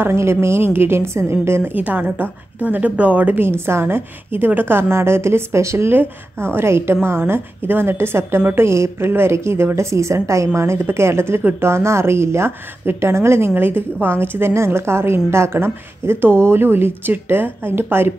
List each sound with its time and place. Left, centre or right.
0.0 s a woman's voice: right
3.4 s a woman's voice: right
13.6 s a woman's voice: right